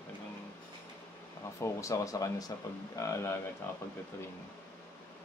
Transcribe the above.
Talagang nakafocus ako sa kanya sa pag-aalaga at saka pagtatrain.